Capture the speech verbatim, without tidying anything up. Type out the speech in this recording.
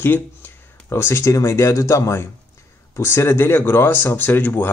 Aqui, para vocês terem uma ideia do tamanho. A pulseira dele é grossa, é uma pulseira de borracha.